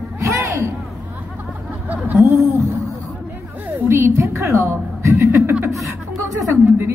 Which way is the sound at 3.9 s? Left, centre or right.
Right.